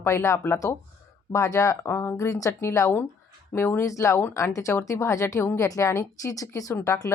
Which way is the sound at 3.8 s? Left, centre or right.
Left.